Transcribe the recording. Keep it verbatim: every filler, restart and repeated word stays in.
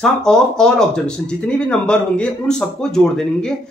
Sum of all observation, जितने भी number होंगे उन सबको जोड़ देंगे।